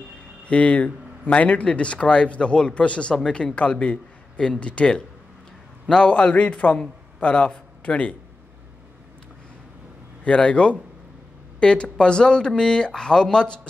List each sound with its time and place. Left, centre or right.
0.5 s speech: left
3.2 s a man's voice: centre
10.2 s speech: left